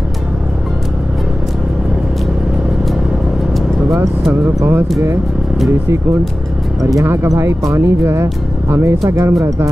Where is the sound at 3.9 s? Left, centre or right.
Right.